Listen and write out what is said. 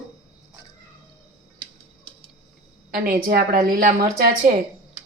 અને જે આપણા લીલા મરચાં છે.